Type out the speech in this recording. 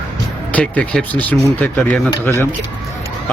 Tek tek hepsini şimdi bunu tekrar yerine takacağım.